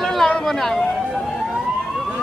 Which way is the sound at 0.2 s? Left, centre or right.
Centre.